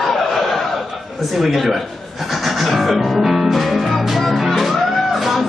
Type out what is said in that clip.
Let's see if we can do it. Song.